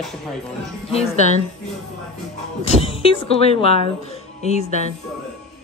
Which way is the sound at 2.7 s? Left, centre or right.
Centre.